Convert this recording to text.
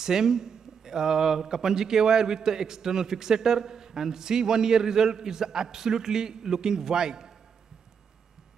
Same Kapandji K wire with the external fixator, and see 1 year result is absolutely looking white.